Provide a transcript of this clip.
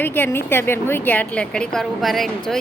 આવી ગયા, નિત્યાબેન હોઈ ગયા એટલે ઘડીક વાર ઊભા રહીને જોઈ.